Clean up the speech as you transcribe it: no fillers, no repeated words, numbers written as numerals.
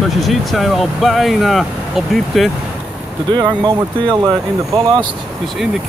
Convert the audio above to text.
Zoals je ziet zijn we al bijna op diepte. De deur hangt momenteel in de ballast, dus in de